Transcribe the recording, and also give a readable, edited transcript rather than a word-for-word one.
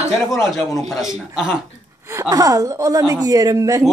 Telefon alacağım onun parasına. Aha. Al, olanı giyerim ben.